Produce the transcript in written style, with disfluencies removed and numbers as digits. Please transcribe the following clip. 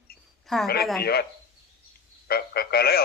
ค่ะ ก็เลย พระอาจารย์ ตีว่าก็เลยเอ